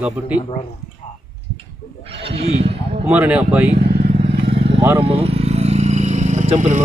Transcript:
కాబట్టి ఈ కుమార్ అనే అబ్బాయి మారమ్మను అచ్చంపల్లిలో.